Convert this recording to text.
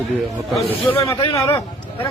হত্যা করেছে।